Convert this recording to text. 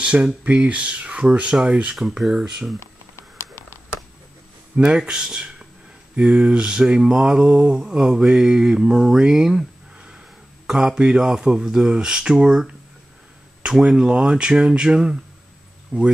Cent piece for size comparison. Next is a model of a Marine copied off of the Stuart twin launch engine with